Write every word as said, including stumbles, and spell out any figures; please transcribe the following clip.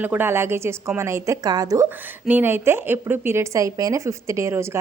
కూడా అలాగే చేసుకోమని అయితే కాదు. నేనైతే ఎప్పుడు పీరియడ్స్ అయిపోయిన ఫిఫ్త్ డే రోజు.